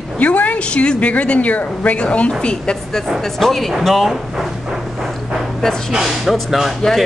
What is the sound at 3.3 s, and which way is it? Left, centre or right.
Speech, centre.